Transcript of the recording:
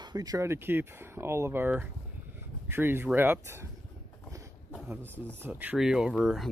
We try to keep all of our trees wrapped. This is a tree over